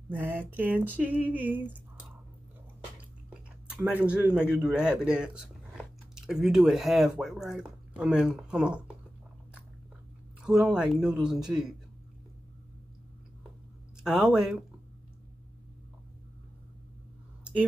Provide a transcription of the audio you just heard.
Mac and cheese. Mac and cheese make you do the happy dance. If you do it halfway right. I mean, come on. Who don't like noodles and cheese? I'll wait.